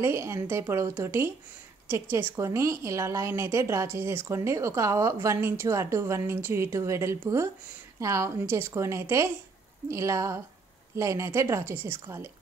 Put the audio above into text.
ఎంత పొడవుతోటి చెక్ చేసుకొని ఇలా లైన్ అయితే డ్రా చేసేసుకోండి. ఒక 1 ఇంచు అటు 1 ఇంచు ఇటు వెడల్పు ఉంచేసుకొని అయితే ఇలా లైన్ అయితే డ్రా చేసేసుకోవాలి.